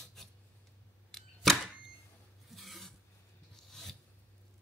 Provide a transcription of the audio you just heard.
(no speech)